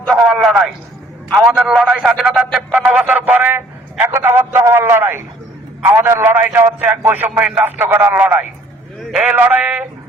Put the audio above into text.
হওয়ার লড়াই। আমাদের লড়াই স্বাধীনতার 53 বছর পরে একতাবদ্ধ হওয়ার লড়াই। আমাদের লড়াইটা হচ্ছে এক বৈষম্যহীন রাষ্ট্র করার লড়াই। এই লড়াইয়ে